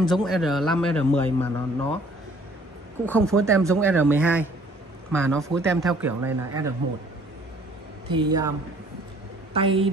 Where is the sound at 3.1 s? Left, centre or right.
Centre.